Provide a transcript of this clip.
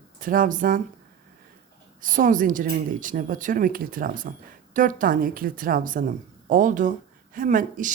Trabzan. Son zincirimin de içine batıyorum, ikili trabzan. 4 tane ikili trabzanım oldu. Hemen iş.